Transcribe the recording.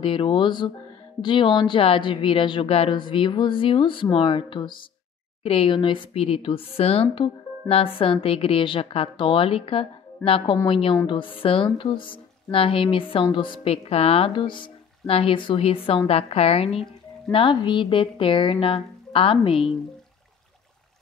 Poderoso, de onde há de vir a julgar os vivos e os mortos. Creio no Espírito Santo, na Santa Igreja Católica, na comunhão dos santos, na remissão dos pecados, na ressurreição da carne, na vida eterna. Amém.